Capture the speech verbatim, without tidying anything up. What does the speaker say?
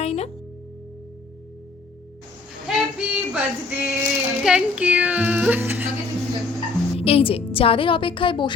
না। Happy birthday. Thank you. এই যে যাদের অপেক্ষায় বসে।